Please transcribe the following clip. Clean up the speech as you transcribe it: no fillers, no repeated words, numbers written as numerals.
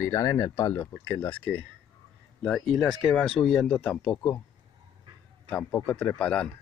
Irán en el palo, porque las que van subiendo tampoco treparán.